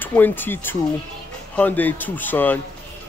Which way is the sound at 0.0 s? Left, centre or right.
Centre.